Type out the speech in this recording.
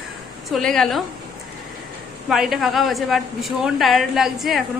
চলে গেল, বাড়িটা ফাঁকা হয়েছে, বাট ভীষণ টায়ার্ড লাগছে এখনো।